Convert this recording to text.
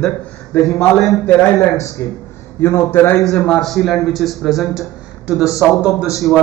That the Himalayan Terai landscape. You know, Terai is a marshy land which is present to the south of the Shiva.